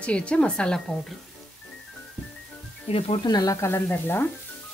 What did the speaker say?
வச்ச மசாலா பவுட்ரு இதை போட்டு நல்லா கலந்துடலாம்.